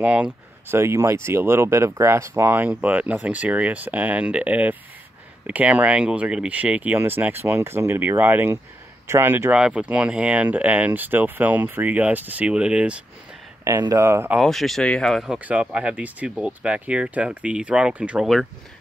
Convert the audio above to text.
Long, so you might see a little bit of grass flying, but nothing serious. And if the camera angles are going to be shaky on this next one, because I'm going to be riding, trying to drive with one hand and still film for you guys to see what it is. And I'll also show you how it hooks up. I have these two bolts back here to hook the throttle controller.